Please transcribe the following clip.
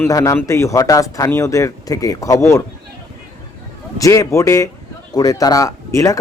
সন্ধ্যা নামতেই হঠাৎ স্থানীয়দের থেকে খবর যে বোর্ডে করে তারা এলাকা।